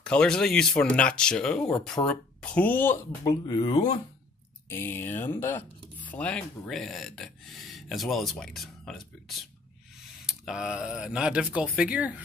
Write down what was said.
Colors that I used for Natcho were pool blue and flag red, as well as white on his boots. Not a difficult figure.